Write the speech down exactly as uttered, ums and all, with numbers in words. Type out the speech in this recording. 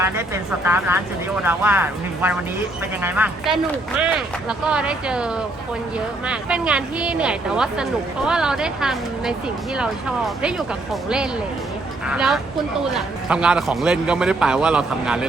ได้เป็น staff ร้านเซริโอดาว่าหนึ่งวันวันนี้เป็นยังไงบ้าง สนุกมาก แล้วก็ได้เจอคนเยอะมาก เป็นงานที่เหนื่อยแต่ว่าสนุก เพราะว่าเราได้ทำในสิ่งที่เราชอบ ได้อยู่กับของเล่นอะไรอย่างนี้ แล้วคุณตูนล่ะ ทำงานแต่ของเล่นก็ไม่ได้แปลว่าเราทำงาน